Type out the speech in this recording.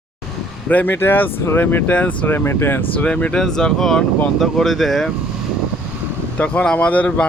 Remittance, remittance, remittance, remittance যখন বন্ধ করে দেয়, তখন আমাদের।